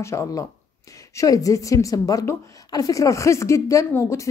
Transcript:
شاء الله. شوية زيت سمسم برضو، على فكرة رخيص جدا وموجود في.